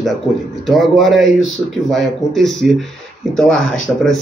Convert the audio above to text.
Da colina. Então agora é isso que vai acontecer. Então arrasta para